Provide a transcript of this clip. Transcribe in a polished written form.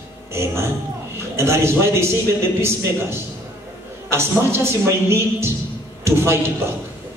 Amen. And that is why they say even the peacemakers, as much as you may need to fight back,